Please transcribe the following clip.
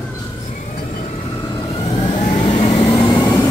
(no speech)